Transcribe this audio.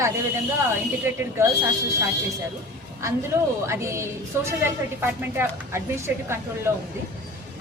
అదేవిధంగా integrated girls hostel start చేశారు. అందులో అది social welfare department administrative కంట్రోల్లో ఉంది.